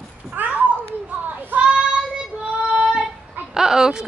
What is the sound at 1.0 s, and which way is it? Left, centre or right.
Children playing, right.